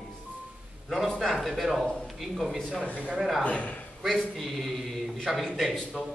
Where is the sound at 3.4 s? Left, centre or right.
Left.